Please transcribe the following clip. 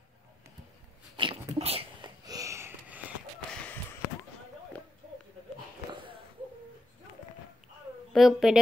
Boop.